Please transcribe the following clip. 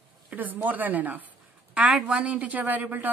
It is more than enough. Add one integer variable to